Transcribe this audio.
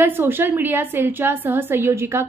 Social media सेलच्या सहसंयोजिका.